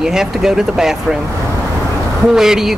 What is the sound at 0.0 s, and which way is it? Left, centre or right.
Speech, centre.